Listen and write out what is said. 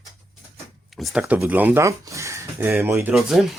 Więc tak to wygląda, moi drodzy.